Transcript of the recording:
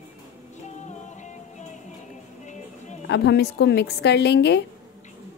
अब हम इसको मिक्स कर लेंगे।